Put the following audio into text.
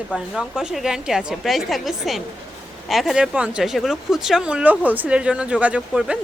পারেন, রং কষের গ্যারান্টি আছে। প্রাইস থাকবে সেম 1050। এগুলো খুচরা মূল্য, হোলসেলের জন্য যোগাযোগ করবেন।